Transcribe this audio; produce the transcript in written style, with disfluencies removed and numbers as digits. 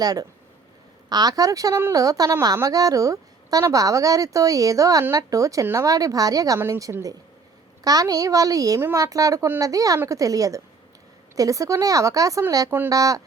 ఆఖరు క్షణంలో తన మామగారు తన బావగారితో ఏదో అన్నట్టు చిన్నవాడి భార్య గమనించింది. కానీ వాళ్ళు ఏమి మాట్లాడుకున్నది ఆమెకు తెలియదు. తెలుసుకునే అవకాశం లేకుండా.